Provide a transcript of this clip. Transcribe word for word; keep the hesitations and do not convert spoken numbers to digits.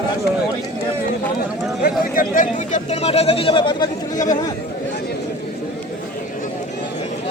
Captain মাঠে থেকে যাবে, বাদ বাকি চলে যাবে। হ্যাঁ।